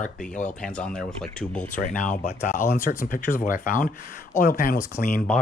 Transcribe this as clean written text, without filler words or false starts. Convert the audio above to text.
The oil pan's on there with like two bolts right now, but I'll insert some pictures of what I found. Oil pan was clean.